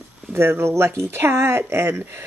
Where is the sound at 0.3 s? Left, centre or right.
Right.